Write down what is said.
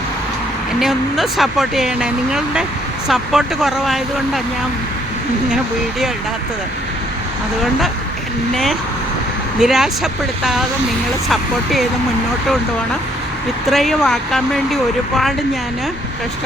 എന്നെ ഒന്ന് സപ്പോർട്ട് ചെയ്യണേ. നിങ്ങളുടെ സപ്പോർട്ട് കുറവായതുകൊണ്ടാണ് ഞാൻ ഇങ്ങനെ വീഡിയോ ഇടാത്തത്. അതുകൊണ്ട് എന്നെ നിരാശപ്പെടുത്താതെ നിങ്ങൾ സപ്പോർട്ട് ചെയ്ത് മുന്നോട്ട് കൊണ്ടുപോകണം. ഇത്രയും ആക്കാൻ വേണ്ടി ഒരുപാട് ഞാൻ.